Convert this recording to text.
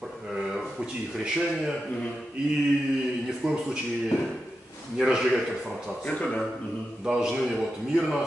пути их решения и ни в коем случае не разжигать конфронтацию. Это да. Должны вот мирно.